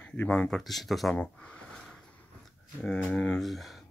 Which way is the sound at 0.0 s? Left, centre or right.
Centre.